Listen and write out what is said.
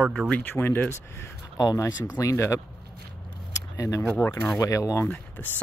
Hard to reach windows, all nice and cleaned up. And then we're working our way along the